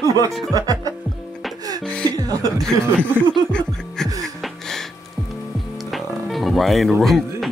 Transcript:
Ryan Rum.